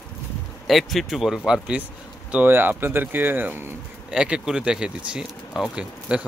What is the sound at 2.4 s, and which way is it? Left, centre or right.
Speech, right.